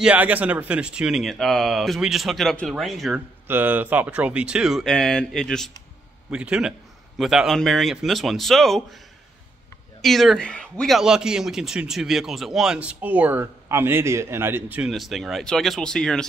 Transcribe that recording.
Yeah, I guess I never finished tuning it because we just hooked it up to the Ranger, the Thought Patrol V2, and we could tune it without unmarrying it from this one. So either we got lucky and we can tune two vehicles at once, or I'm an idiot and I didn't tune this thing right. So I guess we'll see here in a